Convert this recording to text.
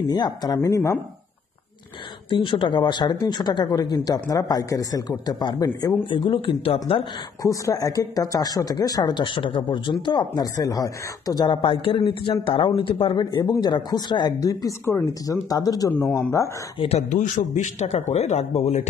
নিয়ে আপনারা মিনিমাম 300 টাকা বা 350 টাকা করে কিন্তু আপনারা পাইকারি সেল করতে পারবেন। এবং এগুলো কিন্তু আপনার খুচরা এক একটা 400 থেকে 450 টাকা পর্যন্ত আপনার সেল হয়। তো যারা পাইকারি নিতে চান তারাও নিতে পারবেন এবং যারা খুচরা 1-2 পিস করে নিতে চান তাদের জন্য আমরা এটা 220 টাকা করে রাখবো বলে।